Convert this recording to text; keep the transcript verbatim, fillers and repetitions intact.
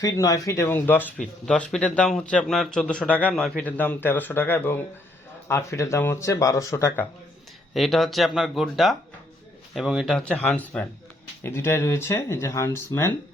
Fit, নয় fit এবং দশ ফিট। দশ ফিটের দাম হচ্ছে আপনার চোদ্দোশো টাকা, নয় ফিটের দাম তেরোশো টাকা এবং আট ফিটের দাম হচ্ছে বারোশো টাকা। এটা হচ্ছে আপনার গোড্ডা এবং এটা হচ্ছে হান্টসম্যান, এই দুটাই রয়েছে। এই যে হান্টসম্যান।